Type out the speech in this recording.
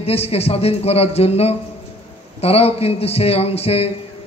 দেশকে স্বাধীন করার জন্য তারাও কিন্তু সেই অংশে।